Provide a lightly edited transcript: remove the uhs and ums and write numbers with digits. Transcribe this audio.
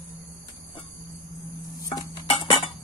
(no speech)